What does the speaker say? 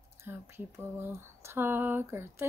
How people will talk or think.